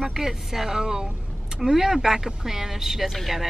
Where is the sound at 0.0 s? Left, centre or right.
Centre.